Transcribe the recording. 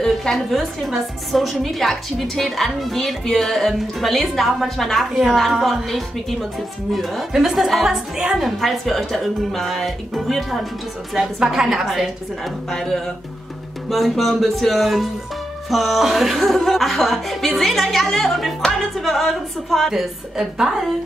Kleine Würstchen, was Social Media Aktivität angeht. Wir überlesen da auch manchmal Nachrichten und antworten nicht. Wir geben uns jetzt Mühe. Wir müssen das auch erst lernen. Falls wir euch da irgendwie mal ignoriert haben, tut es uns leid. Das war keine Absicht. Wir sind einfach beide manchmal ein bisschen faul. Aber wir sehen euch alle und wir freuen uns über euren Support. Bis bald.